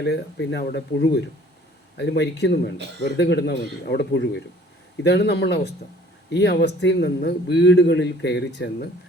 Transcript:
പിന്നെ അവിടെ പുഴു വരും. അതിന് മരിക്കൊന്നും വേണ്ട, വെറുതെ കിടന്നാൽ മതി, അവിടെ പുഴു വരും. ഇതാണ് നമ്മളുടെ അവസ്ഥ. ഈ അവസ്ഥയിൽ നിന്ന് വീടുകളിൽ കയറി ചെന്ന്.